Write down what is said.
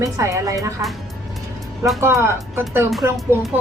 ไม่ใส่อะไรนะคะ แล้วก็เติมเครื่องปรุงพวก